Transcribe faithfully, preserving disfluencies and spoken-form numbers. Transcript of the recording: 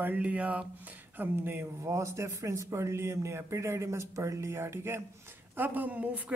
पढ़ लिया, हमने वास डेफरेंस पढ़ ली, हमने एपिडाइडिमस पढ़ लिया, ठीक है। अब हम मूव।